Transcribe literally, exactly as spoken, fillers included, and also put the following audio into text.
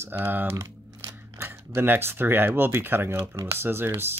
Um, the next three I will be cutting open with scissors.